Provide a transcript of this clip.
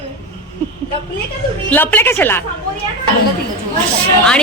लपले कशाला? आणि.